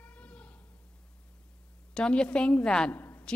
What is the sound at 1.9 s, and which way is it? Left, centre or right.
Speech, centre.